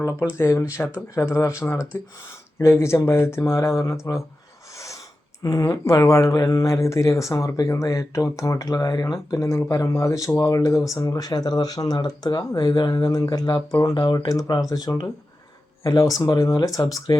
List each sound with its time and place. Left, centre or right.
0.3 s speech: left
5.4 s speech: left
14.3 s speech: left
16.0 s speech: left